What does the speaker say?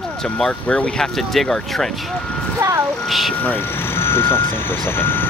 To mark where we have to dig our trench. Shh, Murray, please don't sing for a second.